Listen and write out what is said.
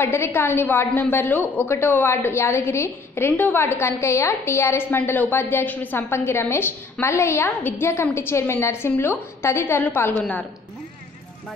వడ్డరి colony ward మెంబర్లు 1వ ward Yadagiri, 2వ వార్డు కనకయ్య, టీఆర్ఎస్ మండల ఉపాధ్యక్షుడు సంపంగి రమేష్, మల్లయ్య, విద్యా కమిటీ చైర్మన్ నర్సింహులు తదితరులు పాల్గొన్నారు.